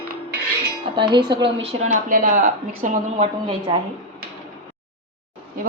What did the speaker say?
आता हे सगळं मिश्रण आपल्याला मिक्सरमधून वाटून घ्यायचं आहे. हे.